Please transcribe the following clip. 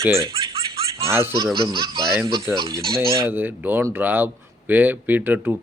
ஆசிரியர் அப்படியே பயந்துட்டார். என்னையா அது? Don't rob Peter to.